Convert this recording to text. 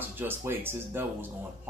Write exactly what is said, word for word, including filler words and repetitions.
Just Waits. This devil was going